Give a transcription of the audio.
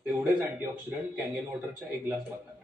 तेवढेच अँटीऑक्सिडंट कँगेन वॉटरच्या एक ग्लासमधनं.